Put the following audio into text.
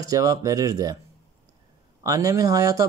Cevap verirdi. Annemin hayata